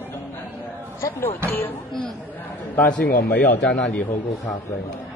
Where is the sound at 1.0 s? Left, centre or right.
Left.